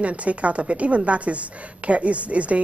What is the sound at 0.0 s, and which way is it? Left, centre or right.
A woman's voice, right.